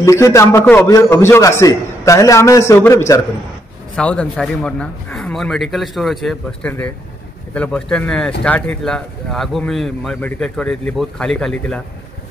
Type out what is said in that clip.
ଲିଖିତ ଆମ ପାଖକୁ ଅଭିଯୋଗ ଆସେ, ତାହେଲେ ଆମେ ସେ ଉପରେ ବିଚାର କରିବୁ। ସାଉଦ ଅନସାରୀ ମୋର ନା। ମୋର ମେଡିକାଲ ଷ୍ଟୋର ଅଛେ ବସ୍ ଷ୍ଟାଣ୍ଡରେ। ଯେତେବେଳେ bus stand start ହେଇଥିଲା, ଆଗୁ ମୁଇଁ ମେଡିକାଲ ଷ୍ଟୋର ହେଇଥିଲି, ବହୁତ ଖାଲି ଖାଲି ଥିଲା।